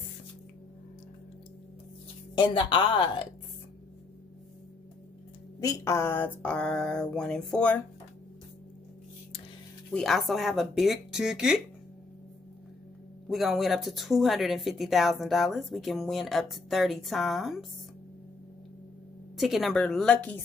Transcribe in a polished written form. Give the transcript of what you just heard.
And the odds. The odds are 1 in 4. We also have a big ticket. We're going to win up to $250,000. We can win up to 30 times. Ticket number lucky